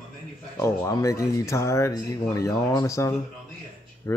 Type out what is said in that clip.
Oh, I'm making you tired? You want to yawn or something?